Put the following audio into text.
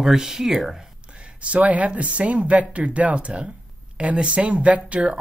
Over here. So I have the same vector delta and the same vector.